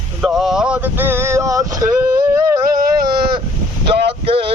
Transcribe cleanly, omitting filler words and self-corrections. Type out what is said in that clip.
ডাক দিয়াছে যাকে।